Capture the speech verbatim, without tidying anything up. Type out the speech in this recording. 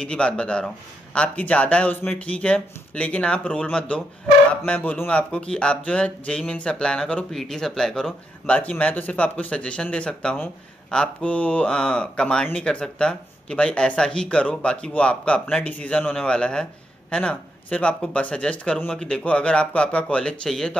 सीधी बात बता रहा हूँ। आपकी ज़्यादा है उसमें ठीक है, लेकिन आप रोल मत दो। आप, मैं बोलूँगा आपको कि आप जो है जेईई मेन से अप्लाई ना करो, पीईटी से अप्लाई करो। बाकी मैं तो सिर्फ आपको सजेशन दे सकता हूँ, आपको कमांड नहीं कर सकता कि भाई ऐसा ही करो। बाकी वो आपका अपना डिसीज़न होने वाला है, है ना। सिर्फ आपको बस सजेस्ट करूँगा कि देखो अगर आपको आपका कॉलेज चाहिए तो।